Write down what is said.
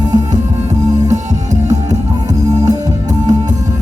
(no speech)